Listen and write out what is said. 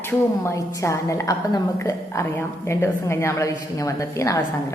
To my channel. അപ്പം നമുക്ക് അറിയാം, 2 ദിവസം കഴിഞ്ഞാൽ നമ്മളെ വിഷു ഇങ്ങനെ വന്നെത്തി. നാളെ സംക്രാന്തി.